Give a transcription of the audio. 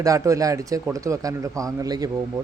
ഡാട്ടും എല്ലാം അടിച്ച് കൊടുത്തു വെക്കാനുള്ള ഭാഗങ്ങളിലേക്ക് പോകുമ്പോൾ.